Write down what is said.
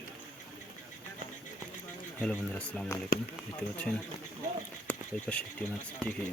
Hello বন্ধুরা, আসসালামু আলাইকুম। দেখতে পাচ্ছেন ওই পাশে একটি মাছ টিভি।